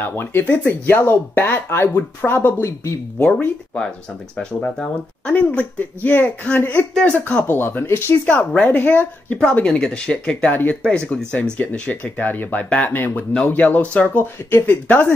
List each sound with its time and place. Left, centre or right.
0.0 s speech: left
3.2 s speech: centre
7.1 s speech: centre
7.4 s speech: left; by 10.5 s centre
10.5 s speech: left
10.8 s speech: centre